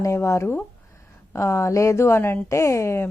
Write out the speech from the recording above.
అనేవారు. లేదు అని అంటే.